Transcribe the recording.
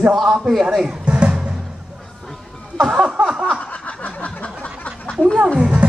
小阿伯啊咧。有影呢。